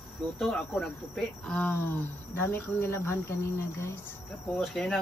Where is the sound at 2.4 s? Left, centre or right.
Centre.